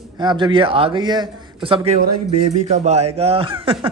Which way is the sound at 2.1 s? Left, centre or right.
Right.